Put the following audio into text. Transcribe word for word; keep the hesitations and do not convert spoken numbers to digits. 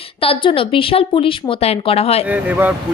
তার জন্য বিশাল পুলিশ মোতায়েন করা হয়। এবার।